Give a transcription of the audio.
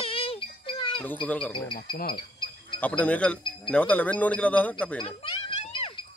ලොකු කුසල කර්මයක්. අපිට මේක නැවත ලැබෙන්න ඕන කියලා අදහසක් අපේ නෑ.